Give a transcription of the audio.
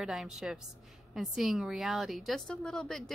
Paradigm shifts and seeing reality just a little bit